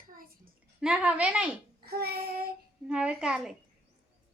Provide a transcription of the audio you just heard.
ના, હવે નહીં, હવે કાલે.